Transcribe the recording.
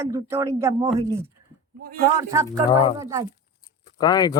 તોડી ગયા મોહિની. ઘર સાફ કરવા આવ્યા હતા. કાંઈ.